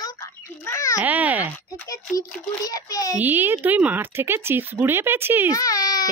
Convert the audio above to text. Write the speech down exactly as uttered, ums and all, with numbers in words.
হ্যাঁ। থেকে চিপস গুড়িয়ে পেয়েছি। কি, তুই মাঠ থেকে চিপস গুঁড়িয়ে পেয়েছিস? হ্যাঁ।